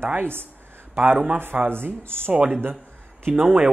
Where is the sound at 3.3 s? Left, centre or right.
Right.